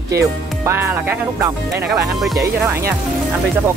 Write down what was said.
Chiều, ba là các cái nút đồng. Đây nè các bạn, anh Phi chỉ cho các bạn nha. Anh Phi sẽ.